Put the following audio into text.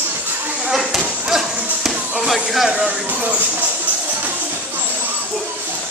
Oh my God, Robert, go.